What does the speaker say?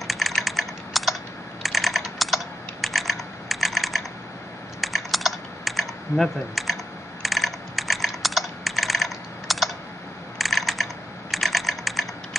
Nothing.